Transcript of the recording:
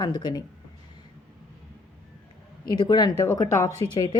అందుకని. ఇది కూడా అంతే, ఒక టాప్ స్టిచ్ అయితే.